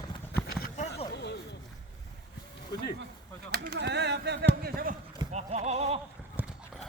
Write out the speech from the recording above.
그렇지. 앞에 앞에 옮겨 잡아. 와.